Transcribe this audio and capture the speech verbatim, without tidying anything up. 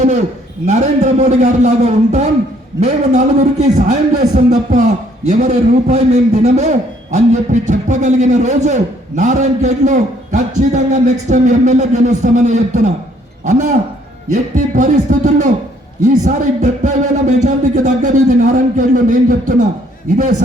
నరేంద్ర మోడీ గారి లాగా ఉంటాం, మేము నలుగురికి సాయం చేస్తాం తప్ప ఎవరి రూపాయి మేము తినము అని చెప్పి చెప్పగలిగిన రోజు నారాయణ ఖేడ్లో ఖచ్చితంగా next time MLA గెలుస్తామని చెప్తున్నా. అన్న, ఎట్టి పరిస్థితుల్లో ఈసారి డెబ్బై వేల మెజార్టీకి తగ్గదు ఇది నారాయణ ఖేడ్లో, నేను చెప్తున్నా. ఇదే.